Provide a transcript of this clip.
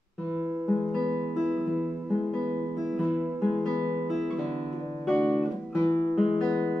(no speech)